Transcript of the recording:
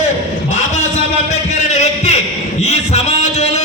బాబాసాహెబ్ అంబేద్కర్ అనే వ్యక్తి ఈ సమాజంలో.